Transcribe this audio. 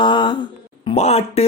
மாட்டு.